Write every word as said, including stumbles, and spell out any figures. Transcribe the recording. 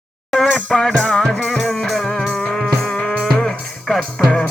கவலைப்படாதிருங்கள். கர்த்தர்.